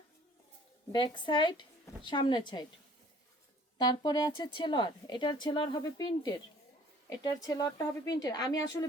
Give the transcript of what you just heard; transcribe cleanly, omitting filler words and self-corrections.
Back side, সামনের side. তারপরে আছে ছেলোয়ার, এটার ছেলোয়ার হবে প্রিন্টের, এটার ছেলোয়ারটা হবে প্রিন্টের। আমি আসলে